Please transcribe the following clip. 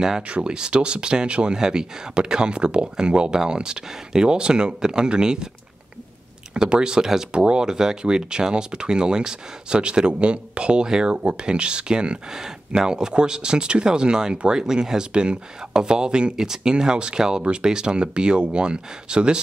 Naturally, still substantial and heavy, but comfortable and well balanced. Now you'll also note that underneath, the bracelet has broad evacuated channels between the links such that it won't pull hair or pinch skin. Now, of course, since 2009, Breitling has been evolving its in-house calibers based on the B01. So this